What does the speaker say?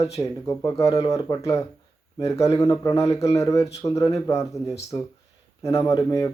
చేయండి. గొప్ప కార్యాలు వారి పట్ల మీరు కలిగి ఉన్న ప్రణాళికలు నెరవేర్చుకుందరని ప్రార్థన చేస్తూ నేను మరి మీ.